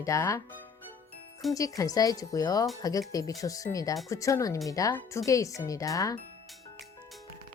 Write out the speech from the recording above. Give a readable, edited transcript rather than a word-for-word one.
큼직한 사이즈고요. 가격 대비 좋습니다. 9,000원입니다. 두 개 있습니다.